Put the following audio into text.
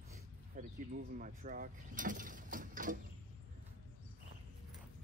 Had to keep moving my truck.